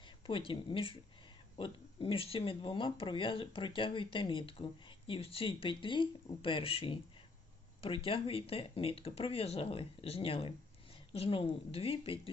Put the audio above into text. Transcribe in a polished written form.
Потім між цими двома протягуєте нитку. І в цій петлі, у першій, протягуєте нитку. Пров'язали, зняли. Знову дві петлі.